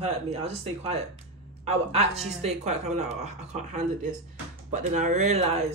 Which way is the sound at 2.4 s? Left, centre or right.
Centre.